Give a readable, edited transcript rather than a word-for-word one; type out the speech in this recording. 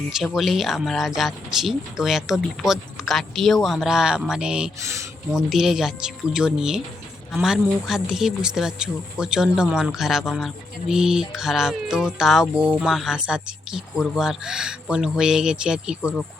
বলেই আমরা যাচ্ছি। তো এত বিপদ কাটিয়েও আমরা মানে মন্দিরে যাচ্ছি পুজো নিয়ে। আমার মুখ হাত দেখেই বুঝতে পারছো প্রচণ্ড মন খারাপ আমার, খুবই খারাপ। তো তাও বৌমা হাসাচ্ছে, কী করবো আর বল, হয়ে গেছে আর কী করবো।